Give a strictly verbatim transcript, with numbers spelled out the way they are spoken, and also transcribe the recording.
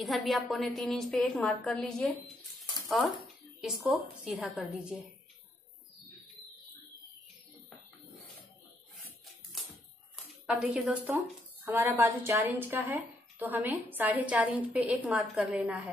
इधर भी आप पौने तीन इंच पे एक मार्क कर लीजिए और इसको सीधा कर दीजिए। अब देखिए दोस्तों, हमारा बाजू चार इंच का है तो हमें साढ़े चार इंच पे एक मार्क कर लेना है।